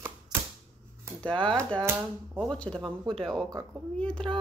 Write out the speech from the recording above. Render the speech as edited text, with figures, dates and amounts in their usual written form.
Da, ovo će da vam bude, o kako mi je drago.